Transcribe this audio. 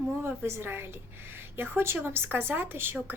Мова в Ізраїлі. Я хочу вам сказати, що